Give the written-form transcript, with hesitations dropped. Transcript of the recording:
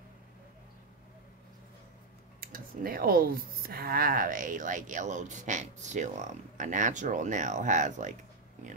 Because nails have a, like, yellow tint to them. A natural nail has, like, you